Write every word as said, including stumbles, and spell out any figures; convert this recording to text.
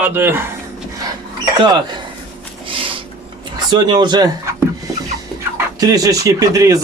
Радує. Так. Сьогодні вже трішечки підрізав.